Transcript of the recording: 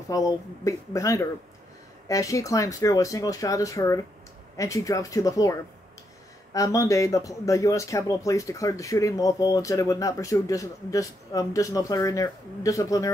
Follow behind her. As she climbs through, a single shot is heard, and she drops to the floor. On Monday, the U.S. Capitol Police declared the shooting lawful and said it would not pursue disciplinary